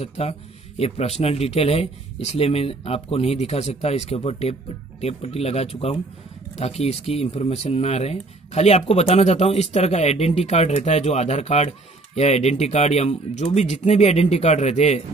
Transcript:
सकता, ये personal detail है, इसलिए मैं आपको नहीं दिखा सकता। इसके ऊपर टेप पट्टी लगा चुका हूँ ताकि इसकी इंफॉर्मेशन ना रहे। खाली आपको बताना चाहता हूँ, इस तरह का आइडेंटिटी कार्ड रहता है, जो आधार कार्ड या आइडेंटिटी कार्ड या जो भी जितने भी आइडेंटिटी कार्ड रहते हैं।